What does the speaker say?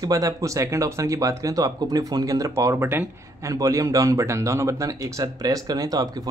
इसके बाद आपको सेकंड ऑप्शन की बात करें तो आपको अपने फ़ोन के अंदर power button and volume down button दोनों बटन एक साथ प्रेस करें तो आपके फ़ोन।